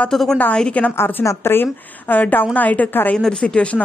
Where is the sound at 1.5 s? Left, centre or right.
Left.